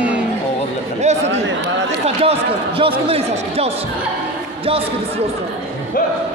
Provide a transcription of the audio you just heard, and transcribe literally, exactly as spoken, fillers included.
Og'irlik qilib. Эй, сади. Ҷавз кун, ҷавз кун, наисаш, ҷавз. Ҷавз кун, дасти роста.